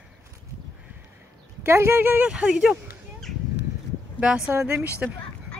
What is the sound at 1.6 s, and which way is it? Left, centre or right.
Speech, right.